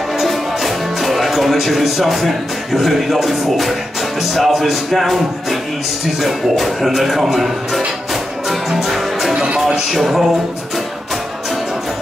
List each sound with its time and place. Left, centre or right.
0.2 s music: centre
4.2 s speech: centre
8.5 s music: centre
9.3 s music: right
9.9 s speech: centre